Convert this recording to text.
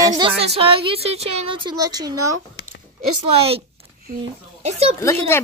And this is her YouTube channel to let you know. It's like, it's so Look at that.